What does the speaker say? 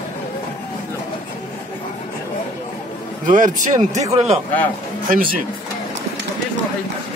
زهير تمشي نديك ولا لا؟ حي مسجد.